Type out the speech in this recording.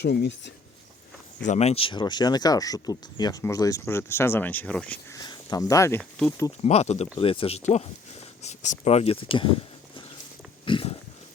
Місці. За менші гроші. Я не кажу, що тут є можливість пожити ще за менші гроші. Там далі, тут багато де продається житло. Справді таке.